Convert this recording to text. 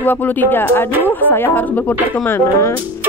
23. Aduh, saya harus berputar kemana?